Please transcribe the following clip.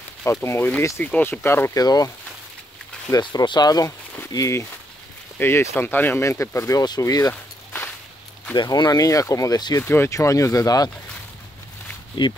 Automovilístico, su carro quedó destrozado y ella instantáneamente perdió su vida. Dejó una niña como de 7 o 8 años de edad. Y